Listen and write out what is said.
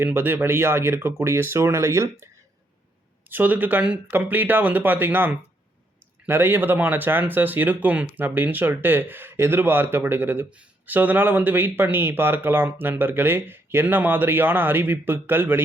என்பது வெளியாகி இருக்கக்கூடிய சூழ்நிலையில், ஸோ அதுக்கு கம்ப்ளீட்டாக வந்து பார்த்திங்கன்னா நிறைய விதமான சான்சஸ் இருக்கும் அப்படின்னு சொல்லிட்டு எதிர்பார்க்கப்படுகிறது. ஸோ அதனால் வந்து வெயிட் பண்ணி பார்க்கலாம் நண்பர்களே, என்ன மாதிரியான அறிவிப்புகள்.